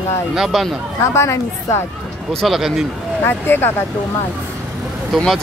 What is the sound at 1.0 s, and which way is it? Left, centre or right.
Speech, left.